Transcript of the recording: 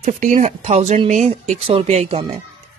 15,000 में 100 रुपया ही कम है।